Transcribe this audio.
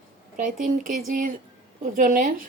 প্রায় 3 কেজির ওজনের।